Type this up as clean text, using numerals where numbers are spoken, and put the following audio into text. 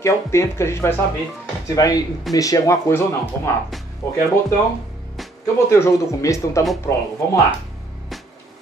Que é o tempo que a gente vai saber se vai mexer alguma coisa ou não. Vamos lá. Qualquer botão. Que eu botei o jogo do começo, então tá no prólogo. Vamos lá.